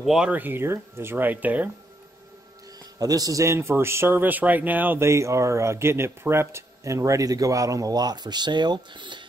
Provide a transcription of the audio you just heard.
Water heater is right there. This is in for service right now. They are getting it prepped and ready to go out on the lot for sale.